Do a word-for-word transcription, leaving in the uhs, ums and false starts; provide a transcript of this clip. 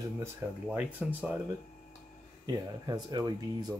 And this had lights inside of it. Yeah, it has L E Ds.